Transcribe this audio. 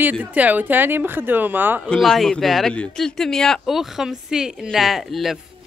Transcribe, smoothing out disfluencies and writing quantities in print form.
اليد تاعو تاني مخدومة، الله يبارك. 350 الف.